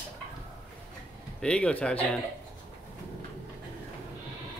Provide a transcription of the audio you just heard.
There you go, Tarzan.